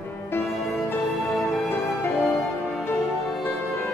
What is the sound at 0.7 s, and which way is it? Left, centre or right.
Music, left.